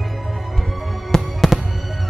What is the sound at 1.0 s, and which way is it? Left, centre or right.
Fireworks, centre.